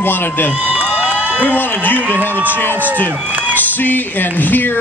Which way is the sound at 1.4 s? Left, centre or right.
Left.